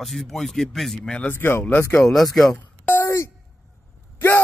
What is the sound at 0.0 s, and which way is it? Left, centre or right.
Speech, centre.